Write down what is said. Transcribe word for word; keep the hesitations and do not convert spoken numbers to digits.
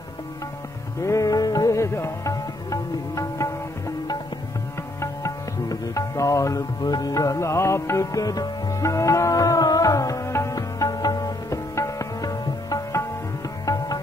सुर ताल पर आलाप कर सुना।